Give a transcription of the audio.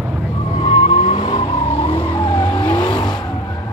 (no speech)